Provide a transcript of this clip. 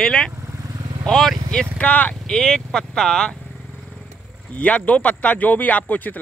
ले लें और इसका एक पत्ता या दो पत्ता जो भी आपको उचित।